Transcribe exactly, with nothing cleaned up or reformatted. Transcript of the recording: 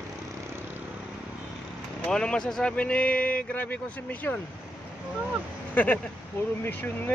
O, anong masasabi ni Grabe Consumption? Oh, puro mission.